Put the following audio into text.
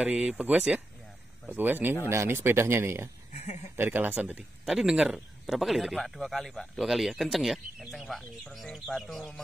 Dari Pegues ya? Pegues nih, nah ini sepedanya nih ya. Dari Kalasan tadi. Tadi dengar berapa kali tadi? Pak, dua kali, Pak. Dua kali ya, kenceng ya? Kenceng, Pak. Seperti batu.